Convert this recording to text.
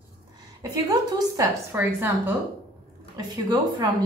If you go two steps, for example, if you go from